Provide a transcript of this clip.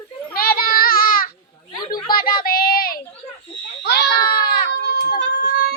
মেয়েরা উডু পাঠাবে।